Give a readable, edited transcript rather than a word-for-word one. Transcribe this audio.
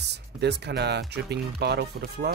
This kind of dripping bottle for the fluff.